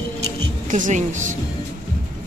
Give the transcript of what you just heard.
Quesinhos.